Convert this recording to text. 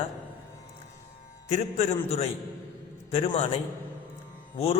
திருப்பெருந்துறை பெருமானை ஒரு